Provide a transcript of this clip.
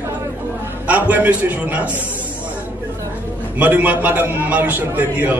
Aprè Mesye Jonas, Madam Marie Chantal Pierre.